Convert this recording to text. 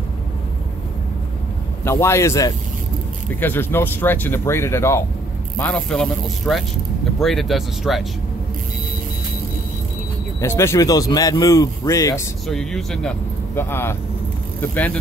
Now, why is that? Because there's no stretch in the braided at all. Monofilament will stretch, the braided doesn't stretch. Especially with those Madmoo rigs. Yep. So you're using the bend in